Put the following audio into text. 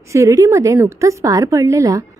शिर्डीमध्ये नुकतंच पार पडलेल्या.